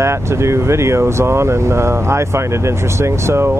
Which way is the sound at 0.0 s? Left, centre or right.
Right.